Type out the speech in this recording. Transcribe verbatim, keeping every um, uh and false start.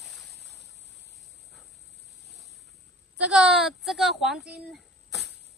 这个这个黄金。